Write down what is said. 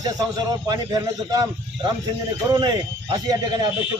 संसारावर पाणी फेरण्याचं काम राम शिंदेने करू नये अशी या ठिकाणी अपेक्षा.